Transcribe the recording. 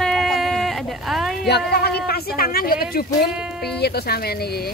Ada ayam. Ya aku kok ngipasi tangan ya kejubun. Piye to sampean iki?